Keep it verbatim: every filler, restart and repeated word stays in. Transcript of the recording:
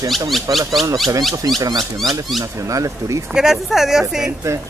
Presidenta municipal ha estado en los eventos internacionales y nacionales turísticos. Gracias a Dios, sí.